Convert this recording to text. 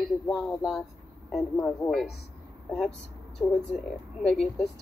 Wildlife and my voice. Perhaps towards maybe at this